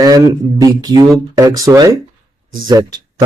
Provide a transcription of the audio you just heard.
N B cube X Y Z.